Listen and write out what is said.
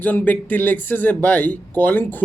একজন ব্যক্তি লিখছে যে ভাই কলিং।